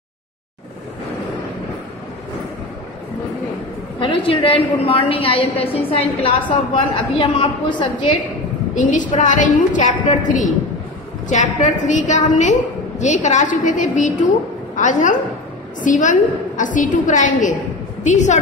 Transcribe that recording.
Hello children, good morning. I am Tahseen Shah in class of 1। अभी हम आपको subject English पढ़ा रही हूँ, चैप्टर 3। चैप्टर 3 का हमने ये करा चुके थे B2, आज हम C1 और C2 कराएंगे। दिस और।